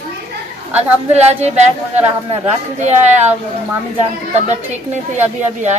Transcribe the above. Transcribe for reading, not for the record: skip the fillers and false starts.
अल्हम्दुलिल्लाह जी, बैग वगैरह हमने रख लिया है। अब मामी जान की तबीयत ठीक नहीं थी, अभी अभी आए।